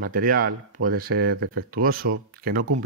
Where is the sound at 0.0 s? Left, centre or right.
Right.